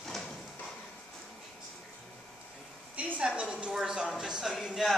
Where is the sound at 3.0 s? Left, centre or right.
Right; by 4.8 s centre.